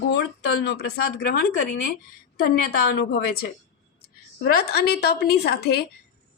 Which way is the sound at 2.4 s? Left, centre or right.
Left.